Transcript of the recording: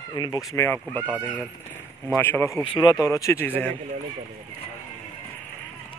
इन books में आपको बता देंगे। माशाल्लाह खूबसूरत और अच्छी चीज़ें हैं।